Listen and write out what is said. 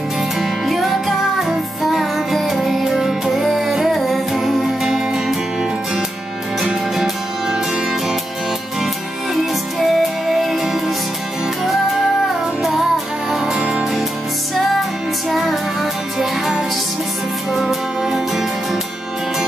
You're gonna find that you're better than these days go by. Sometimes your heart just hits the floor.